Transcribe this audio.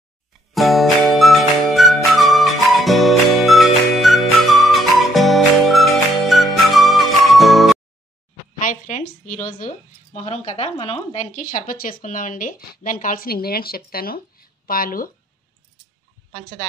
Hi friends, ఈరోజు మొహరం కదా, మనం దానికి షర్బత్ చేసుకుందామండి. దానికి కావాల్సిన ఇంగ్రీడియంట్స్ చెప్తాను. పాలు, పంచదార.